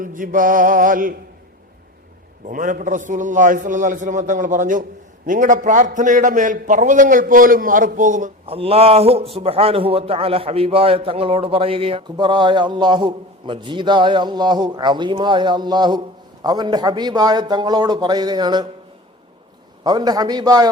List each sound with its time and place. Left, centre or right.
0.0 s mantra: right
2.5 s a man's voice: right; by 18.7 s centre
19.8 s a man's voice: centre